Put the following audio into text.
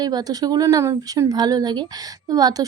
এই বাতাসাগুলো না আমার ভীষণ ভালো লাগে। তো বাতাসা।